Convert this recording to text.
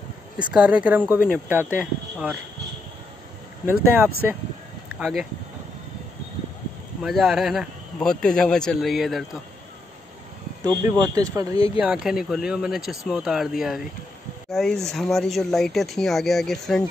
इस कार्यक्रम को भी निपटाते हैं और मिलते हैं आपसे आगे। मज़ा आ रहा है ना, बहुत तेज़ हवा चल रही है इधर तो, धूप भी बहुत तेज़ पड़ रही है कि आंखें नहीं खुली और मैंने चश्मा उतार दिया अभी। गाइस हमारी जो लाइटें थी आगे आगे फ्रंट।